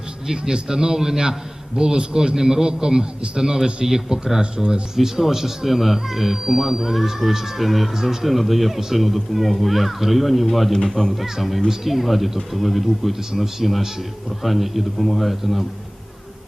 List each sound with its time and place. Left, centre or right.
0.3 s a man's voice: right; by 11.1 s centre
11.2 s speech: centre
13.1 s speech: centre